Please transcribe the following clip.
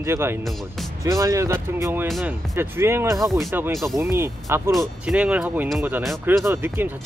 문제가 있는 거죠. 주행활력 같은 경우에는 주행을 하고 있다 보니까 몸이 앞으로 진행을 하고 있는 거잖아요. 그래서 느낌 자체가